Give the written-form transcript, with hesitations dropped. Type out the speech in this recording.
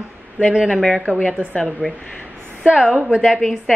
Living in America, we have to celebrate. So with that being said,